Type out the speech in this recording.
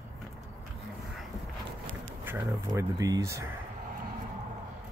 Try to avoid the bees.